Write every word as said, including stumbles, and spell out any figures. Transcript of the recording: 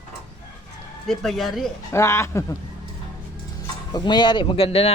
Di pa yari. Ah. Pag mayari, maganda na.